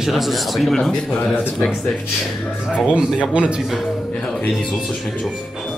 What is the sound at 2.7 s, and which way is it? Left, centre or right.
Speech, right.